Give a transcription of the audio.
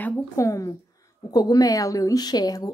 Como o cogumelo, eu enxergo.